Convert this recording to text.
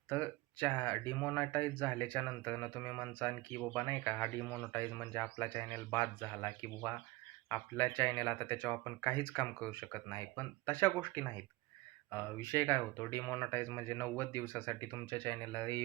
तर डिमोनेटाईज झाल्याच्या नंतरनं तुम्ही म्हणसान की बाबा नाही का, हा डिमोनेटाईज म्हणजे आपला चॅनल बाद झाला की बाबा आपला चॅनल आता त्याच्यावर आपण काहीच काम करू शकत नाही. पण तशा गोष्टी नाहीत. विषय काय होतो, डिमोनेटाईज म्हणजे 90 दिवसासाठी तुमच्या चॅनलला.